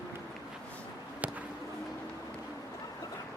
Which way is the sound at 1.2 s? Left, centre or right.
Centre.